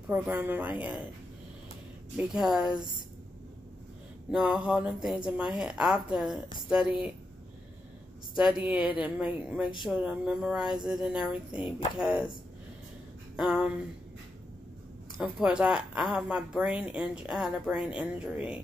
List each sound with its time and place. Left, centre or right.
0.1 s a woman's voice: centre
2.1 s speech: centre
4.3 s speech: centre
8.4 s speech: centre
13.4 s speech: centre
15.1 s speech: centre